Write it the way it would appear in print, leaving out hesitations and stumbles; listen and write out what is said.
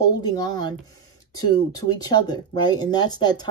Holding on to each other, right? And that's that.